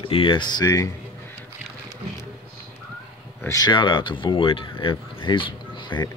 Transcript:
ESC. A shout out to Void. If he's